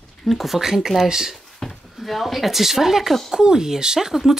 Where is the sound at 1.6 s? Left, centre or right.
Centre.